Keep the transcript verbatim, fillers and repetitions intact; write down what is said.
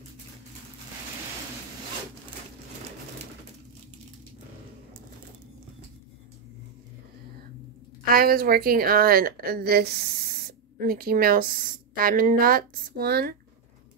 I was working on this Mickey Mouse Diamond Dots one.